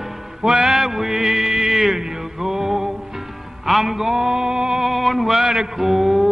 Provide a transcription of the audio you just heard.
Where will you go? I'm going where the cold.